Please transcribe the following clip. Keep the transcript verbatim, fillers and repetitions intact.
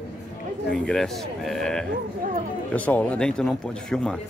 O ingresso, é. Pessoal, lá dentro não pode filmar.